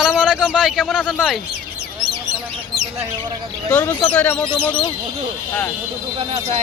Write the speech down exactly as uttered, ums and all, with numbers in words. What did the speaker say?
আসসালামু আলাইকুম ভাই, কেমন আছেন ভাই? তরমুজ কত এটা? মধু মধু মধু হ্যাঁ। মধু দোকানে আছে।